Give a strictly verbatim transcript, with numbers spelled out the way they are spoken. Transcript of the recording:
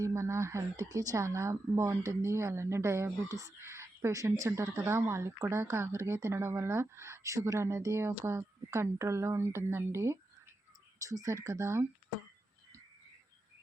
మన హెల్త్కి చాలా బాగుంటుంది. అలానే డయాబెటీస్ పేషెంట్స్ ఉంటారు కదా, వాళ్ళకి కూడా కాకరకాయ తినడం వల్ల షుగర్ అనేది ఒక కంట్రోల్లో ఉంటుందండి. చూసారు కదా.